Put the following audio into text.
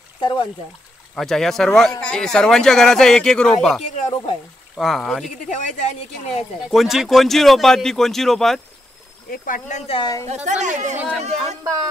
सर्वांचा. अच्छा, ह्या सर्वांच्या घराचा एक एक रोप हा. एक एक रोप आहे. हा. एक एक इथे ठेवायचा आहे आणि एक एक न्यायचा आहे. कोणची कोणची रोपात ती, कोणची रोपात? एक पाटलांचा आहे.